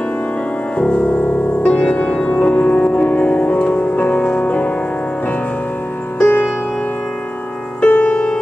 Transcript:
(no speech)